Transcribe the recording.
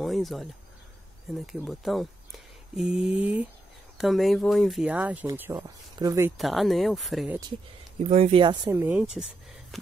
Olha, vendo aqui o botão? E também vou enviar, gente, ó, aproveitar, né, o frete e vou enviar sementes.